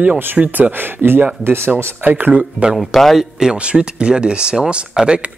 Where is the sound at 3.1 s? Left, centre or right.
Centre.